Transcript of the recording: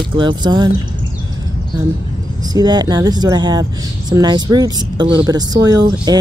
Gloves on. See that? Now this is what I have. Some nice roots, a little bit of soil,